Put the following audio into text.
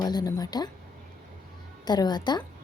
అన్నమాట. తర్వాత.